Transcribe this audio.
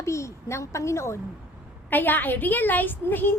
Ng Panginoon. Kaya I realized na hindi